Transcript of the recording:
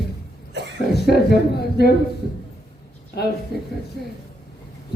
कष्टाच्या माध्यमातून आज ते करतायत.